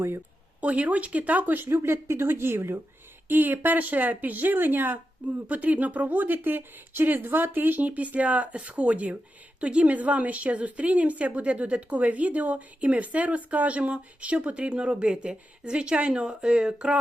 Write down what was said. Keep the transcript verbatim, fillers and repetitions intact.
Огірочки також люблять підгодівлю. І перше підживлення потрібно проводити через два тижні після сходів. Тоді ми з вами ще зустрінемося, буде додаткове відео, і ми все розкажемо, що потрібно робити. Звичайно,